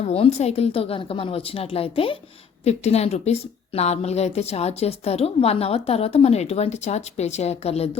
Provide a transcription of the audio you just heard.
Own సైకిల్తో కనుక మనం వచ్చినట్లయితే 59 రూపీస్ నార్మల్గా అయితే ఛార్జ్ చేస్తారు. 1 అవర్ తర్వాత మనం ఎటువంటి ఛార్జ్ పే చేయక్కర్లేదు.